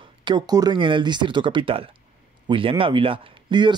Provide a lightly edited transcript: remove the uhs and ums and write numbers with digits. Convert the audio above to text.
que ocurren en el Distrito Capital. William Ávila, líder.